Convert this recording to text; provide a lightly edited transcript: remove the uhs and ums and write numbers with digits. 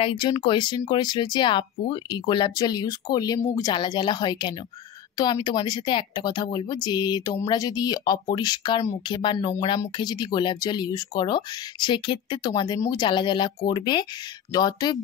একজন কোয়েশ্চেন করেছিল যে আপু, এই গোলাপ জল ইউজ করলে মুখ জ্বালা জ্বালা হয় কেন? তো আমি তোমাদের সাথে একটা কথা বলবো যে তোমরা যদি অপরিষ্কার মুখে বা নোংরা মুখে যদি গোলাপ জল ইউজ করো, সেক্ষেত্রে তোমাদের মুখ জ্বালা জ্বালা করবে। অতএব।